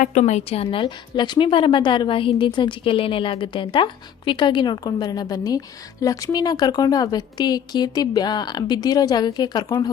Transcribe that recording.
Back to my channel. Lakshmi Baramma ಧಾರಾವಾಹಿ ಹಿಂದಿನ ಸಂಚಿಕೆಯಲ್ಲಿ ಏನೆಲ್ಲ ಆಗುತ್ತೆ ಅಂತ ಕ್ವಿಕ್ಕಾಗಿ ನೋಡ್ಕೊಂಡು ಬರೋಣ ಬನ್ನಿ. ಲಕ್ಷ್ಮಿನ ಕರ್ಕೊಂಡು ಆ ವ್ಯಕ್ತಿ ಕೀರ್ತಿ ಬಿದ್ದಿರೋ ಜಾಗಕ್ಕೆ ಕರ್ಕೊಂಡು.